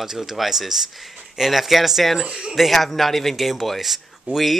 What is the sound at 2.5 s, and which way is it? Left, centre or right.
Speech, centre.